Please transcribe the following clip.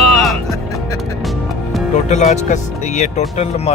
Total आज का ये टोटल।